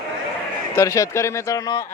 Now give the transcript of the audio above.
तर शेतकरी मित्रांनो.